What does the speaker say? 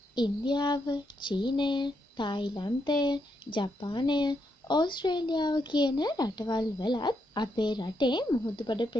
ඉන්දියාව, චීනය, තායිලන්තය, ජපානය, ඕස්ට්‍රේලියාව කියන රටවල් වලත් අපේ රටේ මුහුදුබඩ.